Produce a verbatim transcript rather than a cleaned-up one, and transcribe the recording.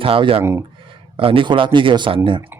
ท้าอย่าง นิโคลัสมิเกลสันเนี่ย